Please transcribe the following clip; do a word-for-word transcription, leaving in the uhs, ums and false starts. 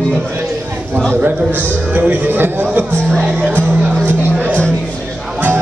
One of the records that we have.